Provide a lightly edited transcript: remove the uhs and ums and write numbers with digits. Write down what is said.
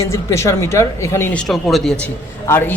সিএনজির pressure metre এখানে install করে দিয়েছি। আর